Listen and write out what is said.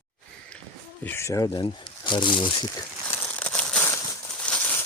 І ще один гарнюсик.